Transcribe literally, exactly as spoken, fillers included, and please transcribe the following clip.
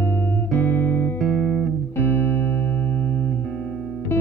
(no speech)